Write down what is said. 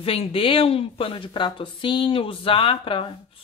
Vender um pano de prato assim, usar para